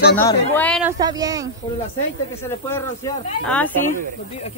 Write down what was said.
Bueno, está bien. Por el aceite que se le puede rociar. Ah, sí.